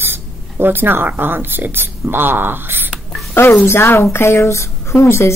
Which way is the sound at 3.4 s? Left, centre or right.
Left.